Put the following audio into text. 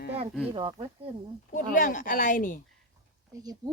แป้นผีหลอกไว้ขึ้น พูดเรื่องอะไรนี่ แต่อย่าพู